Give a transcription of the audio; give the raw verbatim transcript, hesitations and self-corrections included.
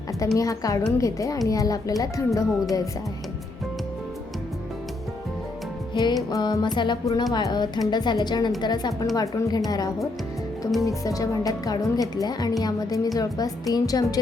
आता मी हा काढून घेते आणि याला आपल्याला थंड होऊ द्यायचा आहे. हे मसाला पूर्ण वा थंड झाल्याच्या नंतरच आपण वाटून घेणार आहोत. तो मी मिक्सरच्या भांड्यात काढून घेतला आहे आणि यामध्ये मी जवळपास तीन चमचे.